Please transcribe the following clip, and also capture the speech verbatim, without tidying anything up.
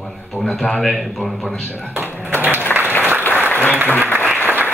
Buon, buon Natale e buona, buona serata.